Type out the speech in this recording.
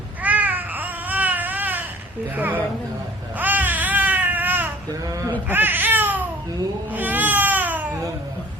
มีเสียงแดงด้วย จ้า ดู เออ